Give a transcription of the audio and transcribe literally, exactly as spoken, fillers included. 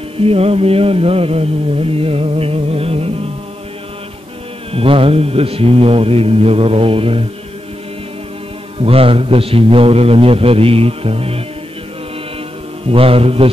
Guarda, Signore, il mio dolore, guarda, Signore, la mia ferita, guarda,